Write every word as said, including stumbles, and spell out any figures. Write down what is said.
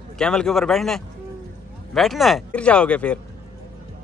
Camel के ऊपर बैठना है, बैठना है, गिर जाओगे फिर।